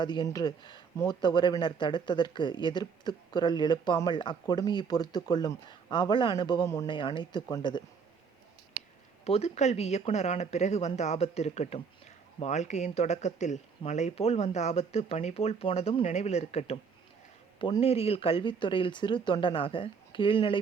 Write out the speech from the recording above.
என்று மூத்த உறவினர் தடுத்ததற்கு எதிர்த்து குரல் எழுப்பாமல் அக்கொடுமையை பொறுத்து கொள்ளும் அவல அனுபவம் உன்னை அணைத்து கொண்டது. பொதுக்கல்வி இயக்குனரான பிறகு வந்த ஆபத்து இருக்கட்டும். வாழ்க்கையின் தொடக்கத்தில் மலை போல் வந்த ஆபத்து பனி போல் போனதும் நினைவில் இருக்கட்டும். பொன்னேரியில் கல்வித்துறையில் சிறு தொண்டனாக கீழ்நிலை.